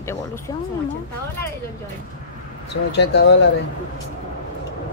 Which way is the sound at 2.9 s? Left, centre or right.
Left.